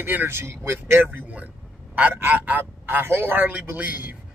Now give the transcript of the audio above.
Energy with everyone. I wholeheartedly believe.